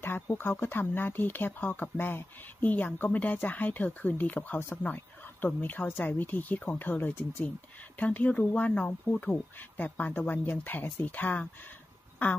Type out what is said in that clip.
ท้ายพวกเขาก็ทำหน้าที่แค่พ่อกับแม่ อีหยังก็ไม่ได้จะให้เธอคืนดีกับเขาสักหน่อย ตนไม่เข้าใจวิธีคิดของเธอเลยจริงๆ ทั้งที่รู้ว่าน้องพูดถูก แต่ปานตะวันยังแถสีข้าง อ้าง